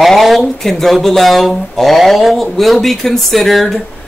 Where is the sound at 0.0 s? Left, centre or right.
Centre.